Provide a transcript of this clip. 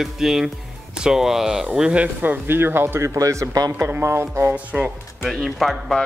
Thing. So we have a video how to replace a bumper mount, also the impact bar.